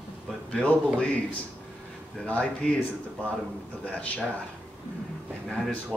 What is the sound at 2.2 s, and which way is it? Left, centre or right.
Speech, centre.